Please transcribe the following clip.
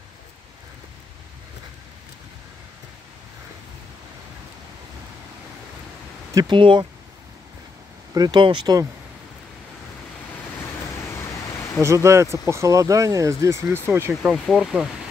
Тепло, при том, что ожидается похолодание. Здесь в лесу очень комфортно.